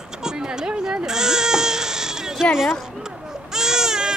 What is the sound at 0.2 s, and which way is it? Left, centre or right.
Baby cry, right.